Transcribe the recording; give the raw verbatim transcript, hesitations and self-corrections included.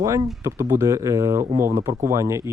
Тобто буде е, умовно паркування. І